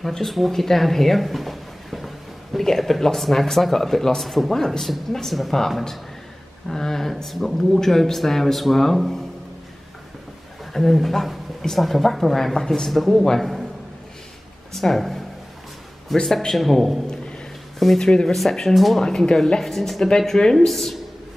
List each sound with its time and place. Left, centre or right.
0.0 s speech: centre
10.7 s speech: centre
14.7 s speech: centre
19.0 s a woman's voice: centre